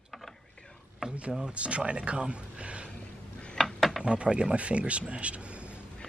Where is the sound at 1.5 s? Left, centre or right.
Right.